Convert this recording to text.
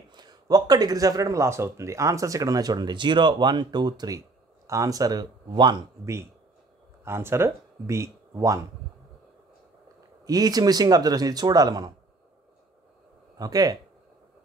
ఒక్క degrees of freedom loss అవుతుంది. Answers ఇక్కడ ఉన్నాయి చూడండి, 0 1 2 3. Answer 1 B, answer B 1. Each missing observation ఇది చూడాలి మనం. ఓకే.